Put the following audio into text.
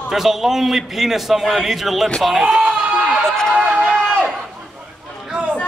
There's a lonely penis somewhere that needs your lips on it.